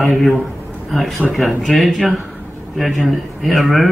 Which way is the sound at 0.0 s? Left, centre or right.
Centre.